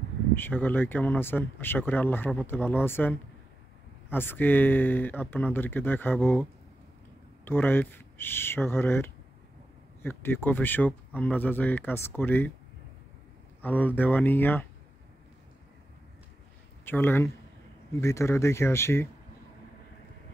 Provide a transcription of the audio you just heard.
সকলে কেমন আছেন? আশা করি আল্লাহর রহমতে ভালো আছেন। আজকে আপনাদেরকে দেখাবো তুরাইফ শহরের একটি কফি শপ, আমরা যা জায়গায় কাজ করি, আল দেওয়ানিয়া। চলেন ভিতরে দেখে আসি।